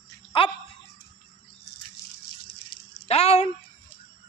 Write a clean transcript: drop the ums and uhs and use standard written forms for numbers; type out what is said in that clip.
Up, down.